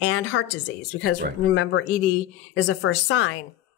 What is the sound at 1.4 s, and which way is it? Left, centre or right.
A woman's voice, left.